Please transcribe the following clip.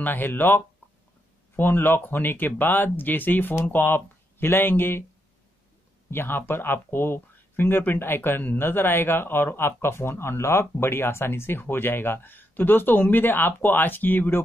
है lock. Phone lock होने के बाद जैसे ही फ़ोन को आप हिलाएंगे यहाँ पर आपको फिंगरप्रिंट आइकन नजर आएगा और आपका फ़ोन अनलॉक बड़ी आसानी से हो जाएगा। तो दोस्तों उम्मीद है आपको आज की ये वीडियो।